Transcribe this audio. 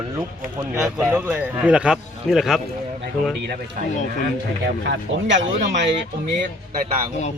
ลุกบางคนเหงื่อ คนลุกเลย นี่แหละครับ นี่แหละครับ ได้ของดีแล้วไปใส่นะแคล้วคลาด ผมอยากรู้ทำไมองค์นี้แตกต่าง